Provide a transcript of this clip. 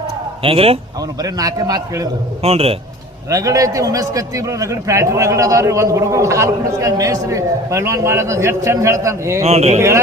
ಹೆಂಗ್ರಿ? ಅವನು ಬರೀ ನಾಲ್ಕೇ ಮಾತು ಕೇಳಿದ್ರು. ಹ್ಞೂ ರೀ. ರಗಡ್ ಐತಿ ಉಮೇಶ್ ಕತ್ತಿ ಬ್ರೋ, ರಗಡ್ ಫ್ಯಾಕ್ಟ್ರಿ ರಗಡ್ ಅದಾವ್ರಿ. ಒಂದ್ ಹುಡುಗ ಹಾಲು ಕುಡಿಸ್ಕೊಂಡ್ ಮೇಸ್ರಿ ಪೈಲ್ವಾನ್ ಮಾಡೋದ್ ಎಷ್ಟು ಚಂದ ಹೇಳ್ತಾನ. ಹ್ಞೂ ರೀ.